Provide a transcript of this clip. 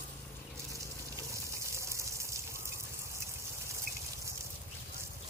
(no speech)